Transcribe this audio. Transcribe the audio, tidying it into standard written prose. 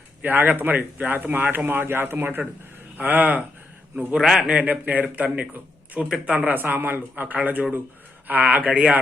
జాగ్రత్త మరి, జాగ్రత్త మాటలు జాగ్రత్త మాట్లాడు. నువ్వురా, నేను నేర్పుతాను నీకు, చూపిస్తాను రా సామాన్లు, ఆ కళ్ళజోడు, ఆ గడియారం.